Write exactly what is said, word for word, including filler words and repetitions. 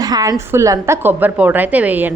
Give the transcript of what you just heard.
Handful అంతా కొబ్బరి powder అయితే వేయండి.